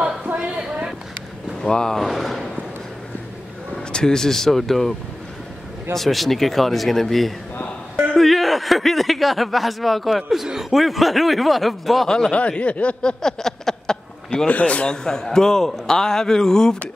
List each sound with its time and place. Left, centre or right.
0.6 s a sound: centre
1.6 s a man's voice: centre
2.0 s speech: centre
3.7 s speech: centre
5.9 s speech: centre
12.1 s a man's voice: centre
12.4 s speech: left
13.2 s a sound: centre
14.5 s a man's voice: left